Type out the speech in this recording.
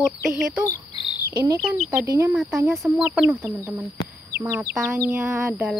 Putih itu ini kan tadinya matanya semua penuh teman-teman. Matanya,